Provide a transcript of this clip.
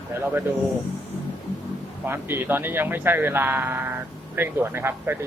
เดี๋ยวเราไปดู ความถี่ตอนนี้ยังไม่ใช่เวลาเร่งด่วนนะครับ ก็จะ